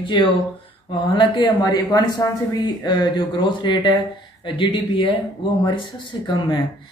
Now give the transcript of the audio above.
नीचे हो। हालांकि हमारी अफगानिस्तान से भी जो ग्रोथ रेट है, जीडीपी है, वो हमारी सबसे कम है।